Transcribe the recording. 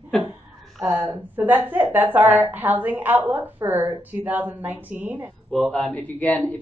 So that's it. That's our housing outlook for 2019. Well, if you